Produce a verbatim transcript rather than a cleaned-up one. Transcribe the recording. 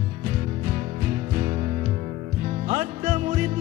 Ada murid.